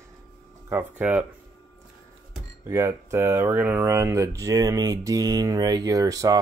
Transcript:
Coffee cup. We got, we're gonna run the Jimmy Dean regular soft.